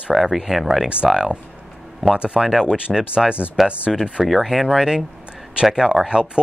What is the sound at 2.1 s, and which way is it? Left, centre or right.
Speech, right.